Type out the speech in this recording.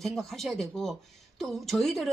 생각하셔야 되고, 또 저희들은.